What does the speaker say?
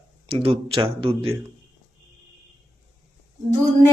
দুধ চা, দুধ দিয়ে। দুধ।